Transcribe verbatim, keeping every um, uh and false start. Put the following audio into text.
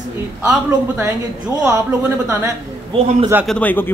आप लोग बताएंगे, जो आप लोगों ने बताना है वो हम नज़ाकत भाई को।